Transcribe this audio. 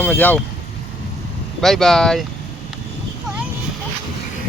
તમે જાઓ, bye bye.